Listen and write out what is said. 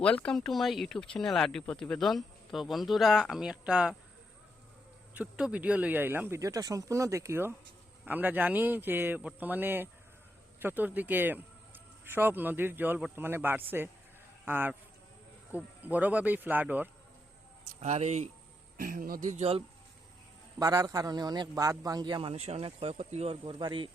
Welcome to my YouTube channel RD প্রতিবেদন। তো বন্ধুরা, আমি একটা ছোট্ট ভিডিও লইয়া আইলাম, ভিডিওটা সম্পূর্ণ দেখিও। আমরা জানি যে বর্তমানে চতুর্দিকে সব নদীর জল বর্তমানে বাড়ছে আর খুব বড়োভাবেই ফ্লাড ওর। আর এই নদীর জল বাড়ার কারণে অনেক বাঁধ ভাঙ্গিয়া মানুষের অনেক ক্ষয়ক্ষতি ওর, ঘরবাড়ি।